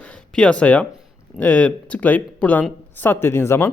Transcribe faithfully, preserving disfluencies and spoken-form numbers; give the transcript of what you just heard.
Piyasaya e, tıklayıp buradan sat dediğin zaman.